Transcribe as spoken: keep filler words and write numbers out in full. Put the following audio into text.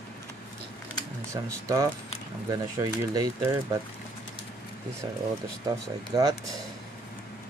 And some stuff I'm gonna show you later, but these are all the stuffs I got.